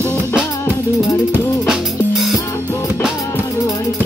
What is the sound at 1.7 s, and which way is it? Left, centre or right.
Music, centre.